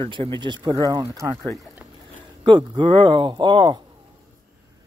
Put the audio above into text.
To me, just put her on the concrete. Good girl. Oh.